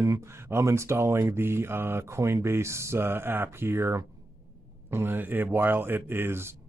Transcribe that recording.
I'm installing the Coinbase app here while it is.